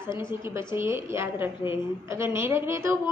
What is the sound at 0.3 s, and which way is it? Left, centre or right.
A woman's voice, centre.